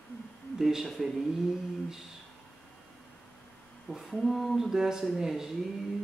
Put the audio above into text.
Deixa feliz. O fundo dessa energia.